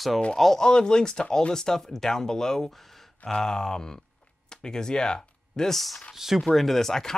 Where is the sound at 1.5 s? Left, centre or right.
Centre.